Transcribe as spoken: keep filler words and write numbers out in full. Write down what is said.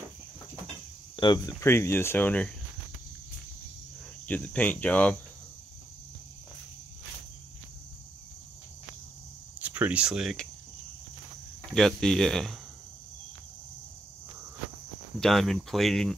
of the previous owner. Did the paint job. It's pretty slick. Got the uh, diamond plating.